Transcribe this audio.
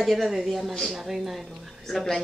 Playera de Diana, de la reina del hogar. La playa.